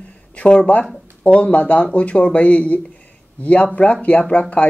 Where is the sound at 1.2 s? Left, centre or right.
Left.